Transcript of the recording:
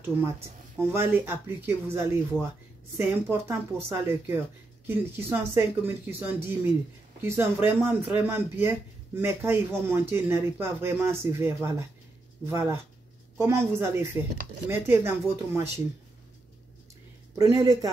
Tomate. On va les appliquer, vous allez voir. C'est important pour ça, le cœur. Qui sont 5 000, qui sont 10 000, qui sont vraiment, vraiment bien. Mais quand ils vont monter, ils n'arrivent pas vraiment à se faire. Voilà. Voilà. Comment vous allez faire? Mettez dans votre machine. Prenez le.